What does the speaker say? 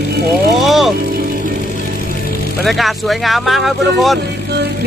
โอ้ บรรยากาศสวยงามมากครับทุกคน